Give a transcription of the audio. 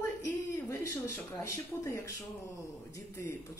І вирішили, що краще буде, якщо діти.